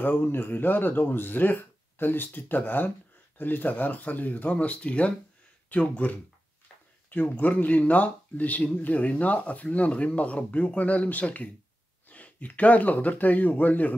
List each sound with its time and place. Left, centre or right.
0.0 s speech: left